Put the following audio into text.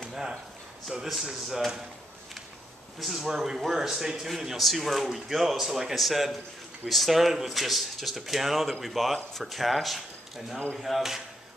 That. So this is where we were. Stay tuned and you'll see where we go. So like I said, we started with just a piano that we bought for cash, and now we have